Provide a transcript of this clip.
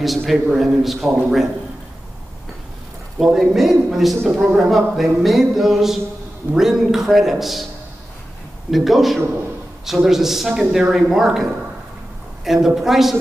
Piece of paper and it's called a RIN. Well, when they set the program up, they made those RIN credits negotiable. So there's a secondary market, and the price of